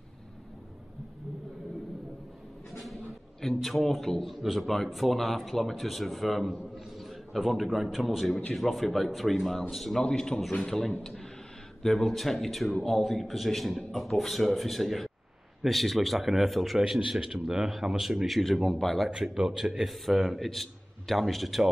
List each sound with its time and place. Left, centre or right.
2.8 s a sound: centre
4.8 s a man's voice: centre
10.0 s a man's voice: centre
19.0 s speech: centre
19.5 s a man's voice: centre